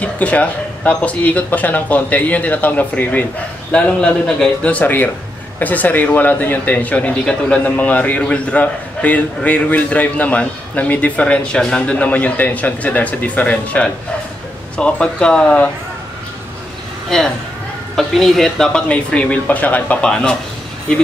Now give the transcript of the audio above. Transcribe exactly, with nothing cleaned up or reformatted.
Ko siya, tapos iikot pa siya ng konti. Yun yung tinatawag na free wheel. Lalong-lalo na guys, doon sa rear. Kasi sa rear wala doon yung tension. Hindi katulad ng mga rear wheel, rear, rear wheel drive naman na may differential, nandun naman yung tension kasi dahil sa differential. So kapag ka, ayan, pag pinihit, dapat may free wheel pa siya kahit papano. Ibig